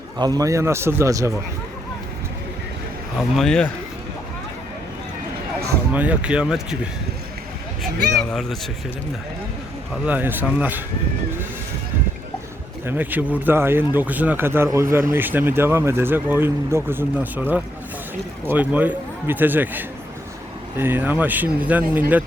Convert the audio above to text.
Almanya nasıldı acaba? Almanya kıyamet gibi. Şu binaları da çekelim de. Vallahi insanlar demek ki burada ayın 9'una kadar oy verme işlemi devam edecek. Oyun 9'undan sonra oy moy bitecek. Ama şimdiden millet